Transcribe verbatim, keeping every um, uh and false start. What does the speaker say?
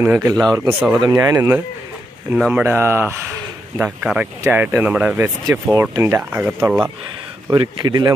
നിങ്ങൾക്ക് എല്ലാവർക്കും സ്വാഗതം. ഞാനിന്ന് നമ്മുടെ എന്താ കറക്റ്റായിട്ട് നമ്മുടെ വെസ്റ്റ് ഫോർട്ടിന്റെ അകത്തുള്ള ഒരു കിടിലം.